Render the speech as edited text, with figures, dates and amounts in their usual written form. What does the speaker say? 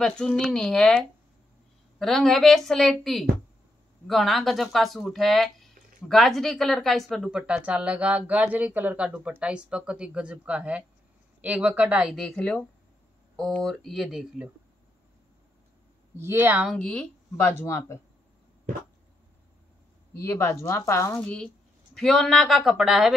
चुन्नी नहीं है, रंग है बे स्लेटी, घणा गजब का सूट है। गाजरी कलर का इस पर दुपट्टा चलेगा, गाजरी कलर का दुपट्टा इस पर कति गजब का है। एक बार कढ़ाई देख लो और ये देख लो, ये आऊंगी बाजुआं पे, ये बाजुआं पे आऊंगी। फियोना का कपड़ा है।